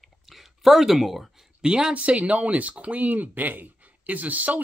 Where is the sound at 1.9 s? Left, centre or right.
Right.